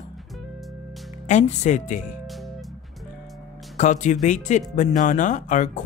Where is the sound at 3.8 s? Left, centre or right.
Left.